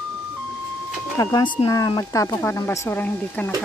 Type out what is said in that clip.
Pag once na magtapon ka ng basura, hindi ka.